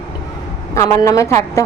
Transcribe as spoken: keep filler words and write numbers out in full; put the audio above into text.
আমার নামে থাকতে।